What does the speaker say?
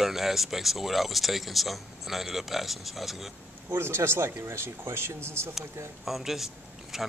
Certain aspects of what I was taking, so, and I ended up passing, so that's good. What were the tests like? They were asking you questions and stuff like that? I'm just trying.